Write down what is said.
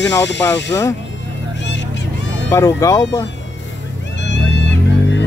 Reginaldo Bazan para o Galba.